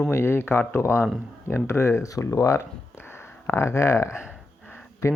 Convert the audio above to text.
பொறுமையை காட்டுவான் என்று சொல்லுவார். ஆக.